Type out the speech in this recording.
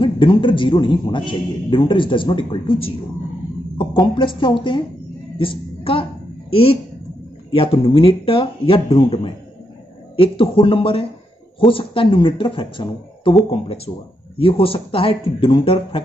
Denominator zero नहीं होना चाहिए, denominator is does not equal to zero. और कॉम्प्लेक्स क्या होते हैं? जिसका एक या तो न्यूमिनेटर या डिनोमिनेटर में एक तो होल नंबर है, हो सकता है न्यूमिनेटर फ्रैक्शन हो तो वो कॉम्प्लेक्स होगा। ये हो सकता है कि डिनोमिनेटर।